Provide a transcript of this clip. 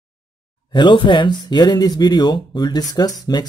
Hello friends, here in this video we will discuss make